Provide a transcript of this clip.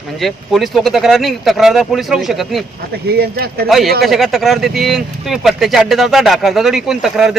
म्हणजे पोलीस लोक तक्रार नाही, तक्रारदार पोलीस राहू शकत नाही. आता हे यांच्या हे कशा काय तक्रार देतील? तुम्ही पत्त्याच्या अड्डे जाता, डाकारदा तरी कोण तक्रार?